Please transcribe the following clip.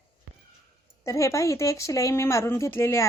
तर हे पहा, इथे एक शिलाई मी मारून घेतलेली आहे.